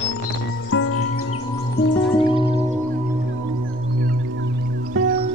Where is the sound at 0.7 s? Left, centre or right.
Left.